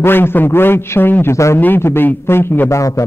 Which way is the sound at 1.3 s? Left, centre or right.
Left.